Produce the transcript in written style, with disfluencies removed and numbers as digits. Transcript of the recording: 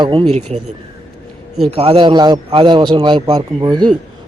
இருக்கிறது. இதற்கு ஆதார வசனங்களாக பார்க்கும்பொழுது.